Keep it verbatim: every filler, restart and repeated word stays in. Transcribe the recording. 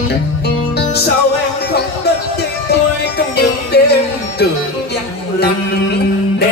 Sao em không đến với tôi trong những đêm trường vắng lặng?